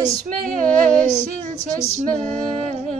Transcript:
Çeşme, yeşil çeşme.